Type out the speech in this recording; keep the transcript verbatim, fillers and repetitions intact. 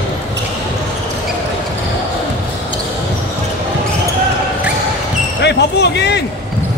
Hey, 跑步 again.